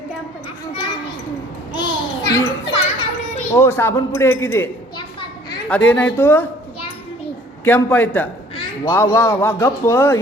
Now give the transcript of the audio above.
ಓ, ಸಾಬೂನ್ ಪುಡಿ ಹಾಕಿದಿ, ಅದೇನಾಯ್ತು? ಕೆಂಪಾಯ್ತ. ವಾ ವಾ ವಾ, ಗಪ್ಪ.